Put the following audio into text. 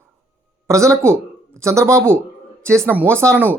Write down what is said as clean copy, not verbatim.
ప్రజలకు చంద్రబాబు చేసిన మోసాలను.